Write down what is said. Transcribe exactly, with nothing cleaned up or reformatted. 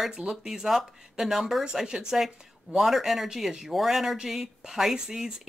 Look these up, the numbers, I should say. Water energy is your energy, Pisces.